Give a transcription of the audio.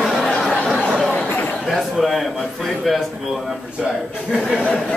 So that's what I am. I played basketball and I'm retired.